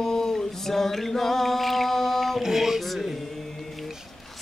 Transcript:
Sarina wose.